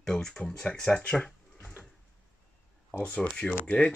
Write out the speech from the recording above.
bilge pumps, etc. Also a fuel gauge.